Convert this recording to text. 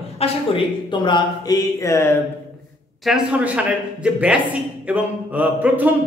আশা করি তোমরা এই ট্রান্সফরমেশনের যে বেসিক এবং প্রথম।